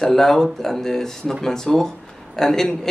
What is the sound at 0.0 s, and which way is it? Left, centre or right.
Speech, centre.